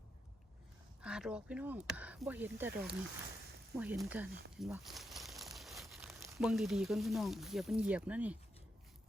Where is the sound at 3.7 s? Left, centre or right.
Centre.